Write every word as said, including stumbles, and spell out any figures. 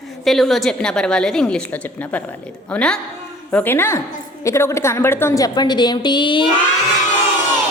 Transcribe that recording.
తెలుగులో చెప్పినా పర్వాలేదు, ఇంగ్లీష్లో చెప్పినా పర్వాలేదు, అవునా? ఓకేనా? ఇక్కడ ఒకటి కనబడుతోంది, చెప్పండి, ఇదేమిటి?